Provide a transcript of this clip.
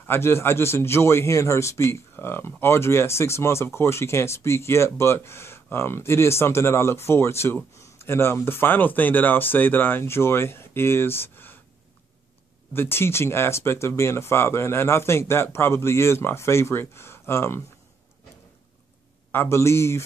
I just enjoy hearing her speak. Audrey at 6 months, of course, she can't speak yet, but it is something that I look forward to. And the final thing that I'll say that I enjoy is the teaching aspect of being a father. And I think that probably is my favorite. I believe